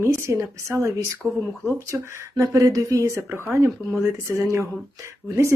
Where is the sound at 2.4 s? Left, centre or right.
Right.